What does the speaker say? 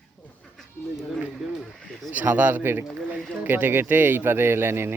সাঁতার কেটে কেটে এই পারে এলেন এনে।